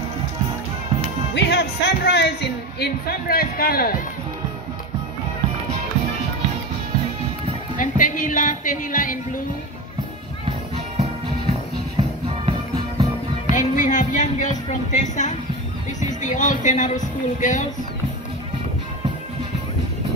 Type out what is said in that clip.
We have Sunrise in Sunrise colors. And Tehila in blue. And we have young girls from Tesa. This is the old Tenaru School girls.